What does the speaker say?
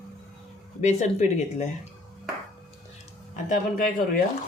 बेसन पीठ घेतलं आहे. आता आपण काय करूया?